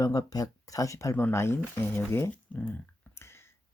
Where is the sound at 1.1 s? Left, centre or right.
Left.